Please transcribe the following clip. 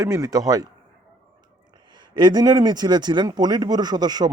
মিলিত হয়। এদিনের মিছিলে ছিলেন পলিট ব্যুরো সদস্য।